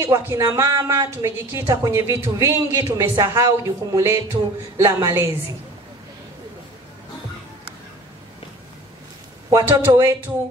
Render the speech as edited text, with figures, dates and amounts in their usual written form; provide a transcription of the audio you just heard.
Wakina mama tumejikita kwenye vitu vingi, tumesahau jukumu letu la malezi. Watoto wetu.